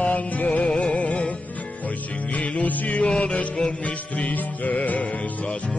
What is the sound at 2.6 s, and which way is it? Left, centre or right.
Music, left.